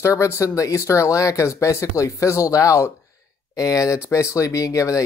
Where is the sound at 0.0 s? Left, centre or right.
Left.